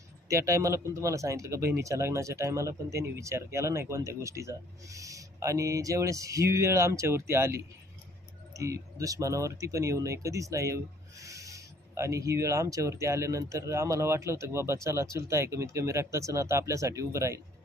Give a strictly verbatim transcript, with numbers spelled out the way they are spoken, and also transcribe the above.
त्या टायमाला पण तुम्हाला सांगितलं का बहिणीच्या लग्नाच्या टायमाला पण त्यांनी विचार केला नाही कोणत्या गोष्टीचा. आणि ज्यावेळेस ही वेळ आमच्यावरती आली, ती दुश्मनावरती पण येऊ नये, कधीच नाही येऊ. आणि ही वेळ आमच्यावरती आल्यानंतर आम्हाला वाटलं होतं की बाबा चला, चुलता आहे, कमीत कमी रक्ताचं नातं आपल्यासाठी उभं राहील.